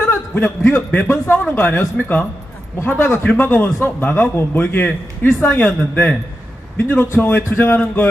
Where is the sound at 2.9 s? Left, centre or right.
Left.